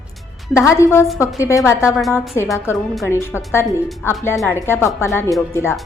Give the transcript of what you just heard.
10 दिवस भक्तिमय वातावरणात सेवा करून गणेश भक्तांनी आपल्या लाडक्या बाप्पाला निरोप दिला.